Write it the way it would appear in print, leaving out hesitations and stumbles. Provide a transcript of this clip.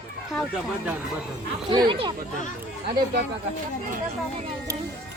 અરે બાપા.